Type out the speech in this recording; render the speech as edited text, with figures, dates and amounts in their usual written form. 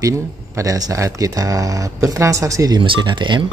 PIN pada saat kita bertransaksi di mesin ATM.